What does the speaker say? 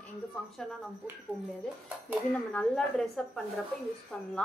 எங்கள் ஃபங்க்ஷன்லாம் நம்ம போட்டு போக முடியாது. மேபி நம்ம நல்லா ட்ரெஸ்அப் பண்ணுறப்ப யூஸ் பண்ணலாம்.